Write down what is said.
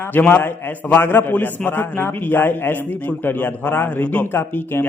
જેમાં વાગરા પોલીસ મથકના PI SD Phultariya દ્વારા રિબિન કાપી કેમ્પ.